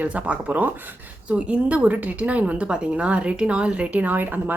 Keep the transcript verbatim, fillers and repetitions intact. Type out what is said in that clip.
பார்க்க போகிறோம். ஸோ இந்த ஒரு ட்ரெட்டினாயின் வந்து பார்த்தீங்கன்னா ரெட்டினால், ரெட்டினாய்டு அந்த மாதிரி.